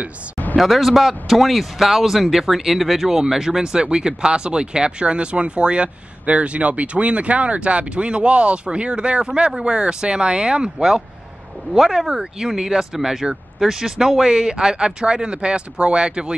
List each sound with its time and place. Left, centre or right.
0.6 s speech: centre